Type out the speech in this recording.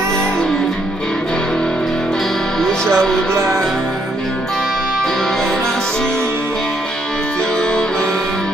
Wish I were blind when I see your way.